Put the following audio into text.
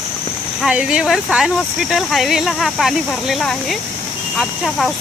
हायवेवर, सायन हॉस्पिटल हायवेला हा पाणी भरलेला आहे आजच्या पावसात.